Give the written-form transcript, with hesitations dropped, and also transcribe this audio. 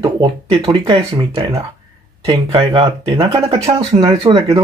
追って取り返すみたいな展開があって、なかなかチャンスになりそうだけど、